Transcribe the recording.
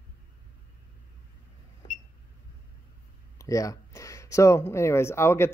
Yeah. So anyways, I'll get